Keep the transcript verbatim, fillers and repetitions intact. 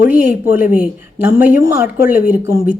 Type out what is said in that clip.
கோழியைப் போலவே நம்மையும் ஆட்கொள்ளவிருக்கும்.